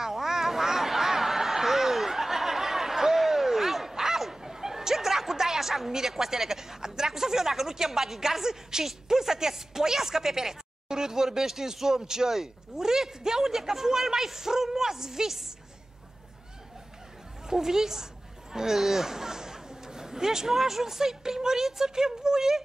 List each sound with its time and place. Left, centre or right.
0.0 s a sound: centre
3.9 s speech: centre
17.5 s a woman's voice: centre